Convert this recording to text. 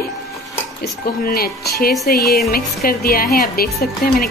इसको हमने अच्छे से ये मिक्स कर दिया है। आप देख सकते हैं मैंने।